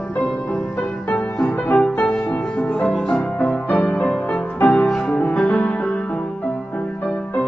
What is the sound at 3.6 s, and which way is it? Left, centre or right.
Music, left.